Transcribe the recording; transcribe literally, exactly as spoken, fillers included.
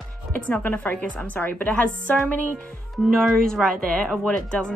It's not gonna focus, I'm sorry, but it has so many no's right there of what it doesn't.